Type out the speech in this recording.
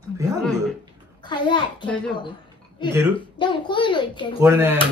ペヤング。辛い。大丈夫？いける？でもこういうのいける。これね。